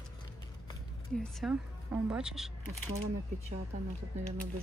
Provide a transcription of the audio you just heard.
І оця, о, бачиш? Основа напечатана. Тут, мабуть, дуже.